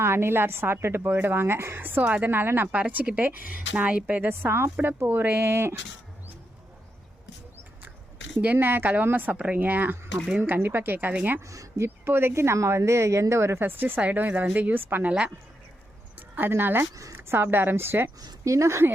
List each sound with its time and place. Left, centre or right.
0.0 s a woman's voice: right
1.8 s speech: right
2.7 s a woman's voice: right
4.3 s speech: right
8.5 s speech: right
11.4 s speech: right
12.0 s speech: right
16.1 s speech: right
18.2 s speech: right